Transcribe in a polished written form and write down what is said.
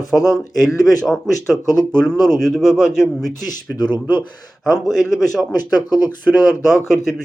Falan 55-60 dakikalık bölümler oluyordu ve bence müthiş bir durumdu. Hem bu 55-60 dakikalık süreler daha kaliteli bir